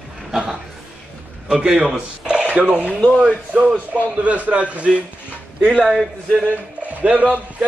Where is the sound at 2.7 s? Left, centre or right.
Right.